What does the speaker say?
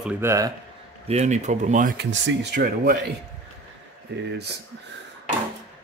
There. The only problem I can see straight away is